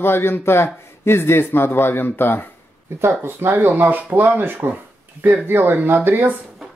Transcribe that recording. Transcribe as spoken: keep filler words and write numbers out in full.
два винта и здесь на два винта. Итак, установил нашу планочку. Теперь делаем надрез.